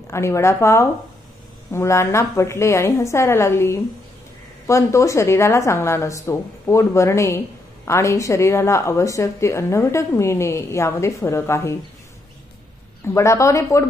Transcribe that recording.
आणि वडापाव मुलांना पटले आणि हसायला लागली. पण तो शरीराला चांगला नसतो. पोट भरणे आणि शरीराला आवश्यक ते अन्नघटक मिळणे यामध्ये फरक आहे. वडापावने पोट.